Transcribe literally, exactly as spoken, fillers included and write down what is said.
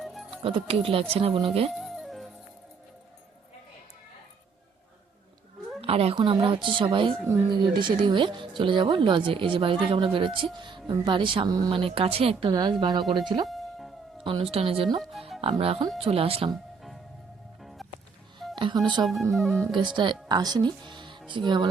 কত কিউট লাগছে না বুনুকে। আর এখন আমরা হচ্ছে সবাই রেডি সেডি হয়ে চলে যাব লজে। এই যে বাড়ি থেকে আমরা বেরোচ্ছি, বাড়ির মানে কাছে একটা লজ ভাড়া করেছিল অনুষ্ঠানের জন্য, আমরা এখন চলে আসলাম। এখনও সব গেস্টরা আসেনি, কেবল।